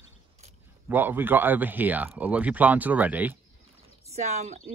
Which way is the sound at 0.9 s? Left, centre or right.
Centre.